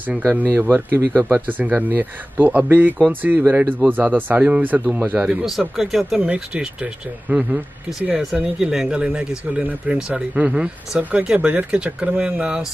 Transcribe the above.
करनी है, वर्क की भी परचेसिंग करनी है, तो अभी कौन सी वेराइटीज बहुत ज्यादा साड़ियों में भी सर धूम मचा रही है? देखो सबका क्या होता है, मिक्स्ड टेस्ट है। किसी का ऐसा नहीं कि लहंगा लेना है, किसी को लेना है प्रिंट साड़ी। सबका क्या बजट के चक्कर में ना।